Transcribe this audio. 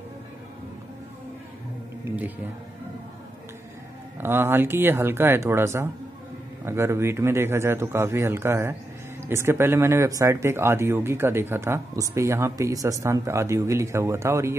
देखिए हल्की ये हल्का है थोड़ा सा, अगर वेट में देखा जाए तो काफ़ी हल्का है। इसके पहले मैंने वेबसाइट पे एक आदियोगी का देखा था, उस पे यहाँ पे इस स्थान पे आदियोगी लिखा हुआ था और ये